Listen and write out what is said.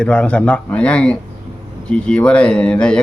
วาจั่งซั่นเนาะ มันยังขี่บ่ได้ ได้จั